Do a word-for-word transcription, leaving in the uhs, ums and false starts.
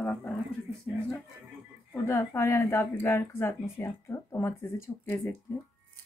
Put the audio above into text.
Tabaklarına kuru fasulyemizi. Burada Faryani da biber kızartması yaptı. Domatesi çok lezzetli.